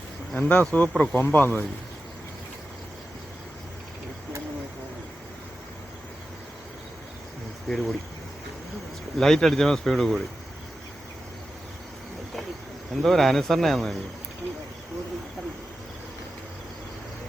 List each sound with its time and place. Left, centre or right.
0.3 s speech: left
7.7 s speech: centre
9.1 s speech: centre
12.9 s speech: centre